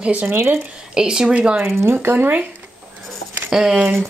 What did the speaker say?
In case I needed. 8 supers going Nute Gunray. And